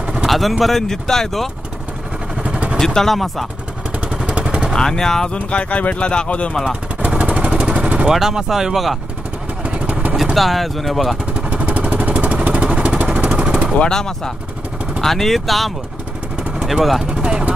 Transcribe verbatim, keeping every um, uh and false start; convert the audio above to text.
अजूनपर्यंत जित्ता आहे तो जिताडा मासा. आणि अजून काय काय भेटला दाखवतो मला. वडा मासा हे बघा, जित्ता आहे अजून, हे बघा वडा मासा आणि तांब हे बघा.